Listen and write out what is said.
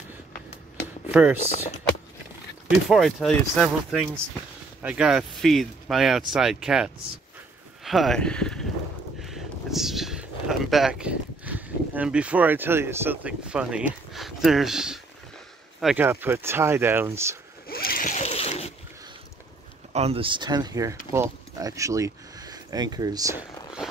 First, before I tell you several things, I gotta feed my outside cats. Hi, I'm back, and before I tell you something funny, I gotta put tie downs on this tent here. Well, actually, anchors.